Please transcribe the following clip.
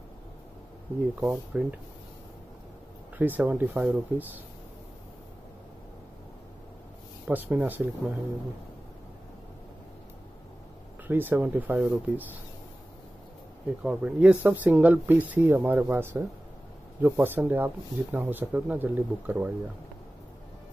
ये एक और print 375 rupees, pashmina silk में है ये भी, 375 रुपीज़। एक और प्रिंट। ये सब सिंगल पीस ही हमारे पास है, जो पसंद है आप जितना हो सके उतना जल्दी बुक करवाइए आप।